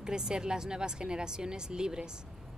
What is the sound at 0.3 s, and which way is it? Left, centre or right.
Speech, right.